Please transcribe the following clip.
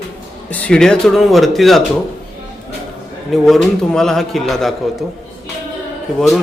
शिड्या चढून वरती जातो आणि वरून तुम्हाला हा किल्ला दाखवतो की वरून.